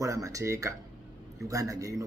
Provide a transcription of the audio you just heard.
Amateeka Uganda gerina.